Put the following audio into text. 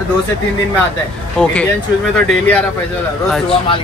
2 से 3 दिन में आता है। Okay. Indian shoes में तो डेली आ रहा फैसल, रोज सुबह माल।